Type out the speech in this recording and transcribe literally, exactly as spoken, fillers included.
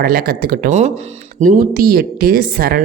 பாடலை கற்றுக்கிட்டோம். நூற்றி எட்டு சரண.